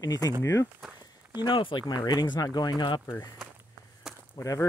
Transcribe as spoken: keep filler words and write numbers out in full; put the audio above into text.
anything new, you know, if like my rating's not going up or whatever.